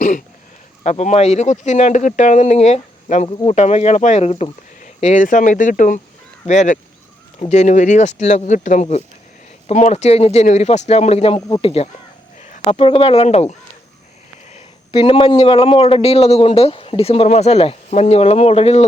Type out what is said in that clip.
അപ്പോൾ മയിൽ കൊത്തി തിന്നാണ്ട് കിട്ടുകയാണെന്നുണ്ടെങ്കിൽ നമുക്ക് കൂട്ടാൻ വയ്ക്കാനുള്ള പയർ കിട്ടും. ഏത് സമയത്ത് കിട്ടും? വേറെ ജനുവരി ഫസ്റ്റിലൊക്കെ കിട്ടും നമുക്ക്. ഇപ്പം മുളച്ച് കഴിഞ്ഞാൽ ജനുവരി ഫസ്റ്റിലാകുമ്പോഴേക്കും നമുക്ക് പൊട്ടിക്കാം. അപ്പോഴൊക്കെ വെള്ളം ഉണ്ടാവും. പിന്നെ മഞ്ഞ് വെള്ളം ഓൾറെഡി ഉള്ളത് കൊണ്ട്, ഡിസംബർ മാസമല്ലേ, മഞ്ഞ് വെള്ളം ഓൾറെഡി ഉള്ളത്.